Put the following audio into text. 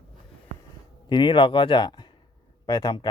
ทีนี้เราก็จะ ไปทำการ